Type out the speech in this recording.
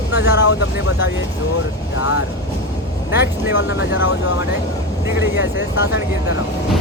નજારાઓ તમને બતાવીએ, જોરદાર નેક્સ્ટ લેવલના નજારાઓ જોવા માટે નીકળી ગયા છે સાસણગીર તરફ.